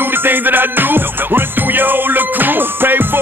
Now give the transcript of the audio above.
The things that I do, run through your whole crew, pay for.